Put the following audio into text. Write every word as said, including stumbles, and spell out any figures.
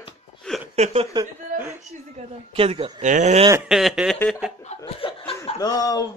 Kedi ka. No.